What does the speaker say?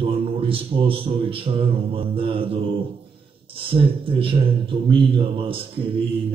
Hanno risposto che ci avevano mandato 700.000 mascherine.